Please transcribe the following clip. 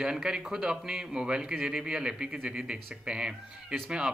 जानकारी खुद अपने मोबाइल के जरिए भी या लैपी के जरिए देख सकते हैं। इसमें।